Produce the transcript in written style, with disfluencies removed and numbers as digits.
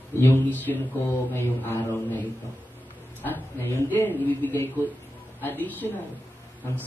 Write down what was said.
Yung mission ko ngayong araw na ito. At ngayon din, ibibigay ko additional ang